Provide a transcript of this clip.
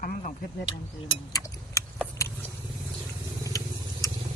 มันต้องเผ็ดๆ นั่นคือ